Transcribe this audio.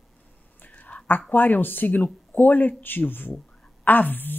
Aquário é um signo coletivo. A